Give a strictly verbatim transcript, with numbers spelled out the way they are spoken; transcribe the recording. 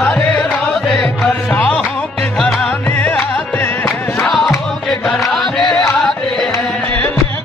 रोज़े पर शाहों के घराने आते हैं, शाहों के घराने आते हैं। मेले।